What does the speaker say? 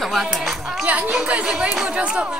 Not worth it, is it? Yeah, and you guys are way more dressed up than